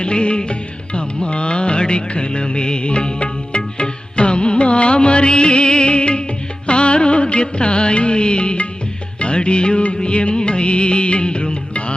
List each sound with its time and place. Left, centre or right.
0.0 s music: left